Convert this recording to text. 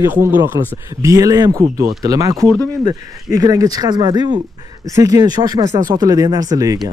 Qo'ng'iroq qilsa, biyalar ham ko'p deyaptilar. Men ko'rdim endi, ekranga chiqazmadi-yu, sekin shoshmasdan sotiladigan narsalar ekan.